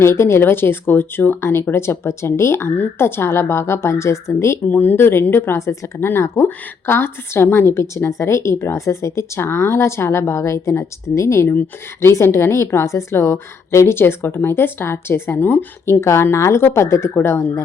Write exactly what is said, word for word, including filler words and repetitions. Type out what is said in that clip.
అయితే నిల్వ చేసుకోవచ్చు అని కూడా చెప్పొచ్చండి. అంత చాలా బాగా పనిచేస్తుంది. ముందు రెండు ప్రాసెస్ల కన్నా నాకు కాస్త శ్రమ అనిపించినా సరే ఈ ప్రాసెస్ అయితే చాలా చాలా బాగా అయితే నచ్చుతుంది. నేను రీసెంట్గానే ఈ ప్రాసెస్లో రెడీ చేసుకోవటం అయితే స్టార్ట్ చేశాను. ఇంకా నాలుగో పద్ధతి కూడా ఉందండి.